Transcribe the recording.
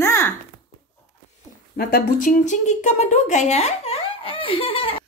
Na. Mata bucing-cing ka madugay, ha?